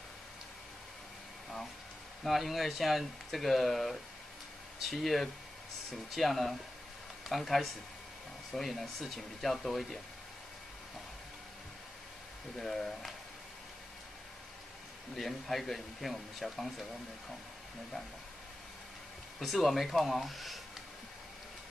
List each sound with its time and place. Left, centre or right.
2.2 s speech: centre
12.5 s speech: centre
15.1 s speech: centre
19.4 s speech: centre